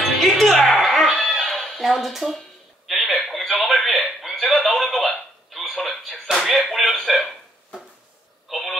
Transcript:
1등! 라운드 2. 게임의 공정함을 위해 문제가 나오는 동안 두 손은 책상 위에 올려주세요. 검은